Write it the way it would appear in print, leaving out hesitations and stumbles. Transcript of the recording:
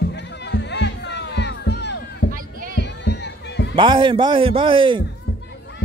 Bajen, bajen, bajen.